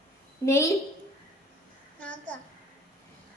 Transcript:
Nail.